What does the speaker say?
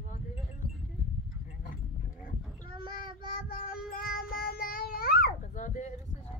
ماما، بابا، ماما. غذا ده.